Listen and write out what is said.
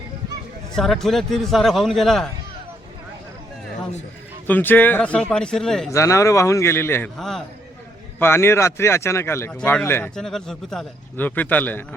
चारा ठेवले ते बी चारा वाहून गेला. तुमचे घरात सगळं पाणी शिरलंय. जनावर वाहून गेलेली आहेत. हा. पाणी रात्री अचानक आले, वाढले. अचानक झोपीत आलंय. झोपेत आले.